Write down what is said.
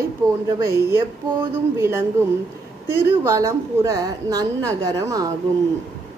போன்றவை எப்போதும் விளங்கும் திருவலம்புர நன்னகரம் ஆகும்.